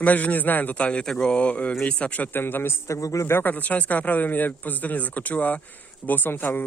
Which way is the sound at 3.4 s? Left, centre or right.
Left.